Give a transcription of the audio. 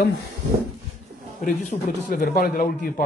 Registrul procesele verbale de la ultimii.